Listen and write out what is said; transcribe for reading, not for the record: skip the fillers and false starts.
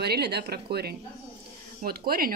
Говорили, да, про корень. Вот корень.